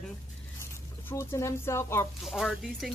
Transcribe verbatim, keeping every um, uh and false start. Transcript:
Fruits in themselves or, or these things.